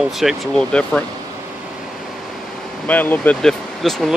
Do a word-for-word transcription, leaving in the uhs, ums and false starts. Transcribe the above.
Shapes are a little different. Man, a little bit different. This one